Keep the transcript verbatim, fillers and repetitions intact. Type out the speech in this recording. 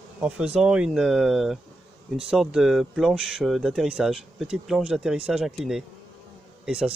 En faisant une, euh, une sorte de planche d'atterrissage, petite planche d'atterrissage inclinée. Et ça.